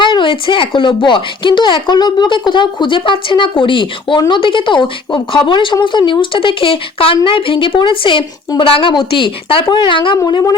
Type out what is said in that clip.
রয়েছে একলব্য, কিন্তু একলব্যকে কোথাও খুঁজে পাচ্ছে না করি। অন্যদিকে তো খবরের সমস্ত নিউজটা দেখে কান্নায় ভেঙে পড়েছে রাঙামতি। তারপরে রাঙা মনে মনে